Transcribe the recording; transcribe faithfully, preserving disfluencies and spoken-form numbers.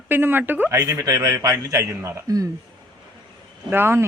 చెప్పింది మట్టుకు. ఐదు మీటర్ ఇరవై ఐదు పాయింట్ నుంచి ఐదున్నర. ఉమ్. బాగుంది.